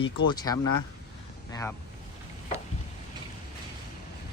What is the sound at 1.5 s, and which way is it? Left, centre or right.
Speech, centre.